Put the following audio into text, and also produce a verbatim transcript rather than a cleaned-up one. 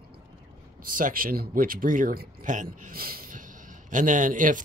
section, which breeder pen. And then if